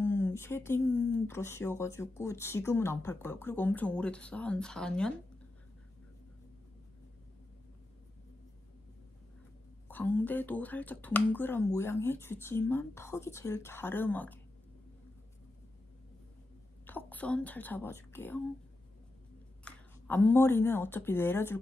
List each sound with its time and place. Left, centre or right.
0.0 s speech: centre
9.8 s speech: centre
16.8 s a woman's voice: centre
19.6 s speech: centre